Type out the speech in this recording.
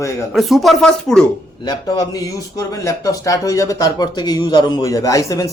হয়ে গেল। মানে সুপার ফাস্ট পুরো। ল্যাপটপ আপনি ইউজ করবেন, ল্যাপটপ স্টার্ট হয়ে যাবে, তারপর থেকে ইউজ আরম্ভ হয়ে যাবে। i7।